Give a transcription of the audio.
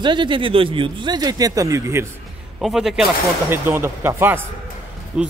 282 mil, 280 mil, guerreiros. Vamos fazer aquela conta redonda ficar fácil?